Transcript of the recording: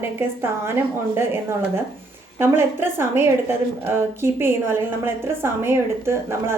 അതിനൊക്കെ സ്ഥാനം ഉണ്ട് എന്നുള്ളത് നമ്മൾ എത്ര സമയമെടുത്ത് അത് കീപ്പ് ചെയ്യുന്നു, അല്ലെങ്കിൽ നമ്മൾ എത്ര സമയമെടുത്ത് നമ്മൾ.